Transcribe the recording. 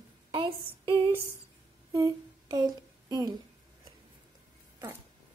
S, U, S, U, L, Ul.